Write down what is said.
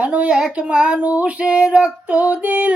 এক মানুষের রক্ত দিল।